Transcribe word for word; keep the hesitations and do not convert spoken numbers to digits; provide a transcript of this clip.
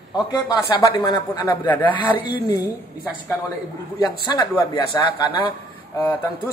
Oke, para sahabat dimanapun Anda berada, hari ini disaksikan oleh ibu-ibu yang sangat luar biasa karena uh, tentu.